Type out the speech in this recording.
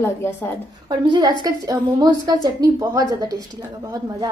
लग गया शायद। और मुझे आज का मोमोज का चटनी बहुत ज़्यादा टेस्टी लगा, बहुत मज़ा।